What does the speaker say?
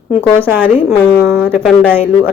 ఇంకోసారి మా refined oil.